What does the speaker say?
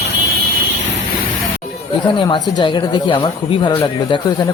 এখানে মাছের জায়গাটা দেখে আমার খুবই ভালো লাগলো। দেখো এখানে।